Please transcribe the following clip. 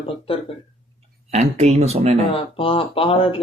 பக்தர்கள். ஆங்கிள்னு சொன்னேனே. பாதத்துல.